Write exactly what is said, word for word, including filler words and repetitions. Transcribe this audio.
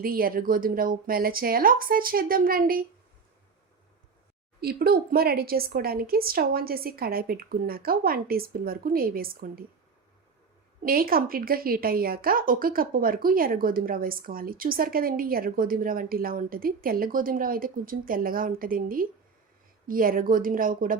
ఎర్ర గోధుమ రవ్వ ఉప్మా ఎలా చేయాలో ఒకసారి చేద్దాం రండి. ఇప్పుడు ఉప్మా రెడీ చేసుకోవడానికి స్టవ్ ఆన్ చేసి కడాయి పెట్టుకున్నాక one tea spoon వరకు నెయ్యి వేసుకోండి. నెయ్యి కంప్లీట్గా హీట్ అయ్యాక ఒక కప్పు వరకు ఎర్ర గోధుమ రవ్వ వేసుకోవాలి. చూసారు కదండి, ఎర్ర గోధుమ రవ్వ అంటే ఇలా ఉంటుంది. తెల్ల గోధుమ రవ్వ అయితే కొంచెం తెల్లగా ఉంటుందండి. ఈ ఎర్ర గోధుమ రవ్వ కూడా.